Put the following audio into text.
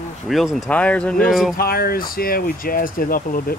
Wheels and tires are new. Wheels and tires, yeah, we jazzed it up a little bit.